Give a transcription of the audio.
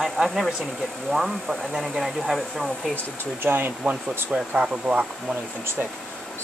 I've never seen it get warm, but then again, I do have it thermal pasted to a giant 1 foot square copper block, 1/8 inch thick.